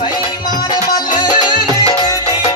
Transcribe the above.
بے ایمان مل۔